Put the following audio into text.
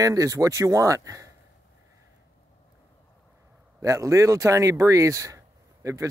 Is what you want. That little tiny breeze, if it's